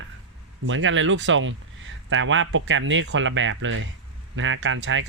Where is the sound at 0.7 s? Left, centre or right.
Right.